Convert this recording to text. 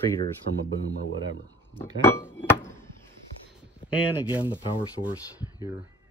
Feeders from a boom or whatever. Okay. And again, the power source here.